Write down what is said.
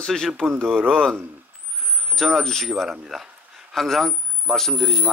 쓰실 분들은 전화 주시기 바랍니다. 항상 말씀드리지만.